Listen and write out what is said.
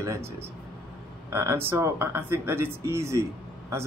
lenses. And so I think that it's easy as